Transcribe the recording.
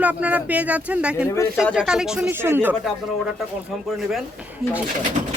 আপনারা পেয়ে যাচ্ছেন। দেখেন, প্রত্যেকটা কালেকশনই সুন্দর। আপনারা অর্ডারটা কনফার্ম করে নেবেন, সমস্যা নেই।